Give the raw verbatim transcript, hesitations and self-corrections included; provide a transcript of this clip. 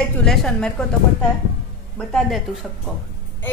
Congratulation, मेरे को तो पता है, बता दे तू सबको।